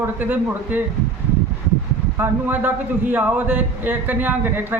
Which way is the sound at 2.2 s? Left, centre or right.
Right.